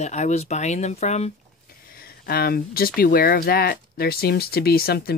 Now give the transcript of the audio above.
That I was buying them from. Just beware of that. There seems to be something.